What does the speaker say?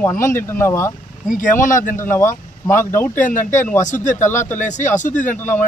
అన్నం తింటున్నావా, ఇంకేమన్నా తింటున్నావా? మాకు డౌట్ ఏంటంటే నువ్వు అశుద్ధి తెల్లాతలేసి అశుద్ధి తింటున్నావా.